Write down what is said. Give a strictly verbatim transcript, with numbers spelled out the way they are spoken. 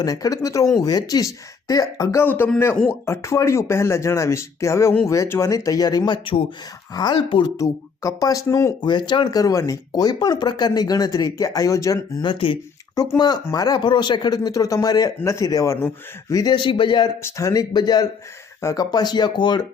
અને ખેડૂત મિત્રો, હું વેચીશ તે અગાઉ તમને હું અઠવાડિયું પહેલાં જણાવીશ કે હવે હું વેચવાની તૈયારીમાં છું. હાલ પૂરતું કપાસનું વેચાણ કરવાની કોઈ પણ પ્રકારની ગણતરી કે આયોજન નથી. ટૂંકમાં મારા ભરોસે ખેડૂત મિત્રો તમારે નથી રહેવાનું. વિદેશી બજાર, સ્થાનિક બજાર, કપાસિયા ખોળ.